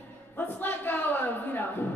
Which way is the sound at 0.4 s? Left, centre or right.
Left.